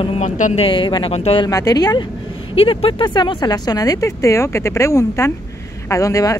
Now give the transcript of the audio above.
Un montón de, bueno, con todo el material. Y después pasamos a la zona de testeo, que te preguntan a dónde va.